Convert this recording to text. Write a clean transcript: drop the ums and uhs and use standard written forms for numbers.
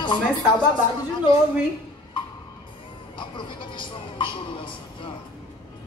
Começar o babado de novo, hein? Aproveita que estamos no show do Léo Santana.